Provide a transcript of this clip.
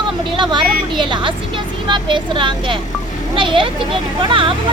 முடியல, வர முடியல. அசிங்க அசிங்கமாக பேசுகிறாங்க. நான் எழுத்து கேட்டு போனால் அவங்க.